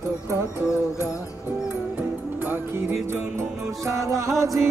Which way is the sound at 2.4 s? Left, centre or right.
Right.